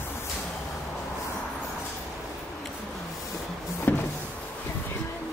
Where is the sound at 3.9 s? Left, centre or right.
Left.